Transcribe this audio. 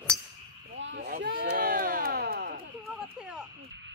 와, good shot! 큰것 같아요.